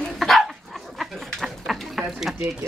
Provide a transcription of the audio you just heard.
That's ridiculous.